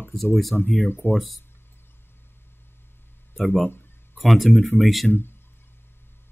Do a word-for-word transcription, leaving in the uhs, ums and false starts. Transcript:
Is always on here, of course. Talk about quantum information.